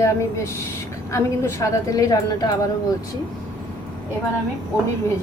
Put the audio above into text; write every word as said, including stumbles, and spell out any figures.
আমি বেশ, আমি কিন্তু সাদা তেলেই রান্নাটা আবারও বলছি। এবার আমি পনির ভেজে।